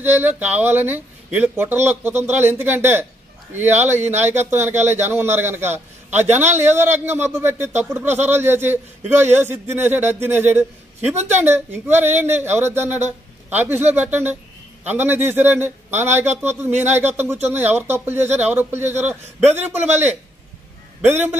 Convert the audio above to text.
చేయలేదు కావాలని వీళ్ళు కుట్రలో కుతంత్రాలు. ఎందుకంటే ఇవాళ ఈ నాయకత్వం వెనకాలే జనం ఉన్నారు కనుక ఆ జనాలను ఏదో రకంగా మబ్బు పెట్టి తప్పుడు ప్రసారాలు చేసి ఇగో ఏ సిద్ధి తినేసాడు అది తినేసాడు చూపించండి, ఎంక్వైరీ చేయండి, ఎవరొద్దన్నాడు ఆఫీసులో పెట్టండి, అందరినీ తీసిరండి, మా నాయకత్వం వస్తుంది, మీ నాయకత్వం కూర్చుంది, ఎవరు తప్పులు చేశారు ఎవరు ఒప్పులు చేశారో బెదిరింపులు, మళ్ళీ బెదిరింపులు.